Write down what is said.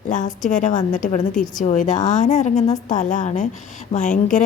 Last വരെ വന്നിട്ട് ഇവിടുന്ന് തിരിച്ചു പോയത്. ആന ഇറങ്ങുന്ന സ്ഥലമാണ്. ഭയങ്കര.